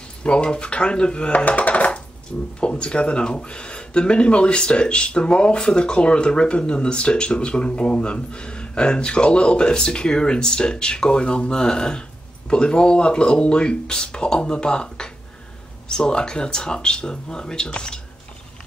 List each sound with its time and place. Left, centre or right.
0.2 s speech: centre
2.3 s speech: centre